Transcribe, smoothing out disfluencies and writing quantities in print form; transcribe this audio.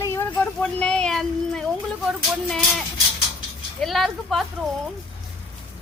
இவருக்கு ஒரு பொண்ணு, உங்களுக்கு ஒரு பொண்ணு, எல்லாருக்கும் பாத்துருவோம்.